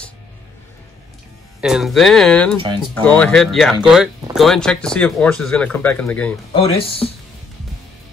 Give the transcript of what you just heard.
And then go ahead, yeah, go ahead and check to see if Oris is gonna come back in the game. Otis.